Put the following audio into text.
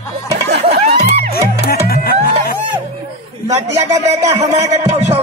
नदिया का बेटा हमरा के ठोसौ।